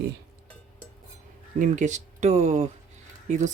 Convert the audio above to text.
ನಿಮಗೆಷ್ಟು ಇದು.